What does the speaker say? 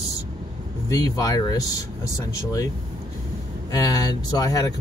The virus, essentially. And so I had a